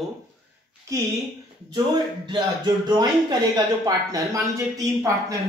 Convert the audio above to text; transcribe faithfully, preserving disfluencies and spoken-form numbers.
कि जो जो ड्राइंग करेगा जो पार्टनर, मान लीजिए तीन पार्टनर।